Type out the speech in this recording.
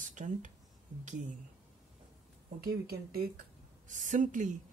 Constant gain. Okay, we can take simply.